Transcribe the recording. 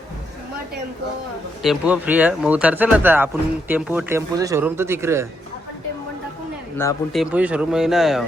मग tempo. Tempo free आहे, मग उतार. चल आता आपण टेम्पोचं शोरूम तर तिकडे. आपण टेम्पो टाकून नाही. ना, आपण टेम्पो शोरूम आहे ना.